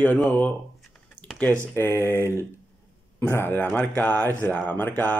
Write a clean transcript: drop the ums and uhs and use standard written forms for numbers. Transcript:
Nuevo, que es el de la marca, es de la marca.